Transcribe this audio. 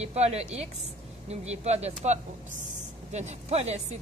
Pas le X, n'oubliez pas de ne pas laisser.